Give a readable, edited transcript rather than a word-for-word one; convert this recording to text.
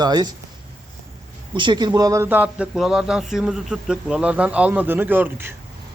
Dair. Bu şekil buraları dağıttık. Buralardan suyumuzu tuttuk. Buralardan almadığını gördük.